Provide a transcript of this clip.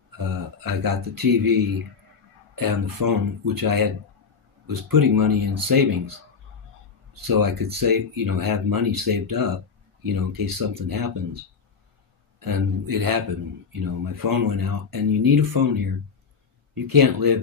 I got the TV and the phone, which I was putting money in savings so I could save, have money saved up, in case something happens. And it happened, my phone went out, and you need a phone here. You can't live.